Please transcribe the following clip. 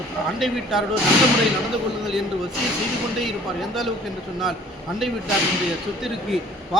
அண்டை வீட்டாரோடு நல்ல முறையில் நடந்து கொள்ளுங்கள் என்று வசியம் செய்து கொண்டே இருப்பார். எந்த அளவுக்கு என்று சொன்னால், அண்டை வீட்டாருடைய சொத்திற்கு.